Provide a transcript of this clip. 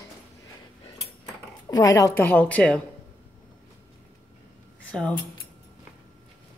Right out the hall too. So.